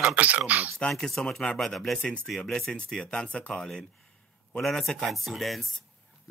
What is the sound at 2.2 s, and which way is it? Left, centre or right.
Speech, centre.